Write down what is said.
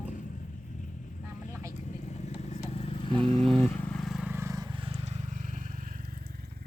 น้ำมันไหลขึ้นเลย เสียง อืม